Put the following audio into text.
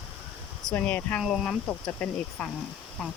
ส่วนใหญ่ทางลงน้ำตกจะเป็นอีกฝั่ง